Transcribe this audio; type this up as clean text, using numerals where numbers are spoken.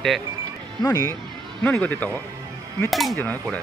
で、何が出た？めっちゃいいんじゃないこれ。